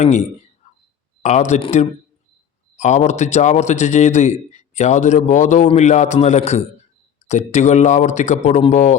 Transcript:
ആ തെറ്റ് ആവർത്തിച്ച് ആവർത്തിച്ച് ചെയ്ത് യാതൊരു ബോധവുമില്ലാത്ത നിലക്ക് തെറ്റുകൾ ആവർത്തിക്കപ്പെടുമ്പോൾ.